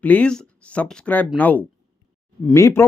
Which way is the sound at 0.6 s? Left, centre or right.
Left.